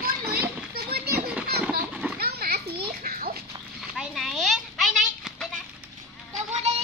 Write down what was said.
คุณหลุยสมมตินี่คือพ่อของน้องหมาสีขาว ไปไหน ไปไหนไปไหน สมมติ